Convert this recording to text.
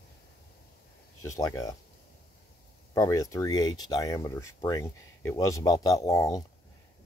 It's just like a probably a 3/8 diameter spring. It was about that long.